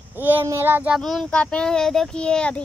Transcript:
ये मेरा जामुन का पेड़ है, देखिए अभी।